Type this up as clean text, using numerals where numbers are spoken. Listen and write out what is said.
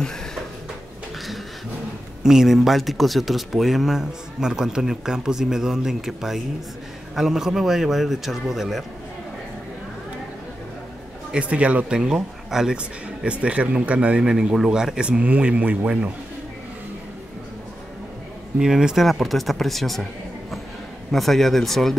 Miren, Bálticos y otros poemas. Marco Antonio Campos, dime dónde, en qué país. A lo mejor me voy a llevar el de Charles Baudelaire. Este ya lo tengo. Alex Steger, Nunca Nadie en ningún lugar. Es muy, muy bueno. Miren, esta la portada está preciosa. Más allá del sol.